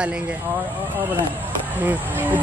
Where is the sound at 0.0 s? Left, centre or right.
Centre.